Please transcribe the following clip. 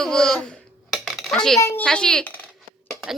다시 다시.